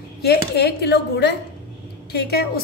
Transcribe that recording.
ये 1 किलो गुड़ है, ठीक है।